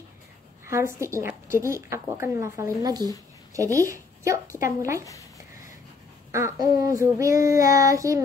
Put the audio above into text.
Harus diingat. Jadi aku akan melafalin lagi. Jadi, yuk kita mulai. A'udzu billahi.